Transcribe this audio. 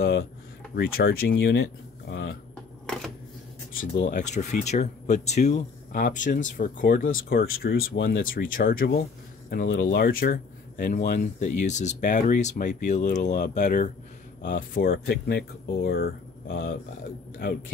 Recharging unit, which is a little extra feature. But two options for cordless corkscrews, one that's rechargeable and a little larger, and one that uses batteries, might be a little better for a picnic or out.